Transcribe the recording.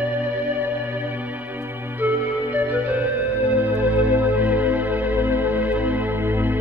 (no speech)